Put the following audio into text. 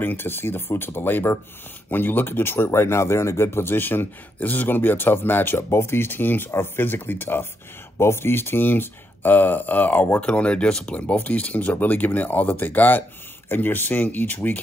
To see the fruits of the labor. When you look at Detroit right now, they're in a good position. This is going to be a tough matchup. Both these teams are physically tough. Both these teams are working on their discipline. Both these teams are really giving it all that they got. And you're seeing each week.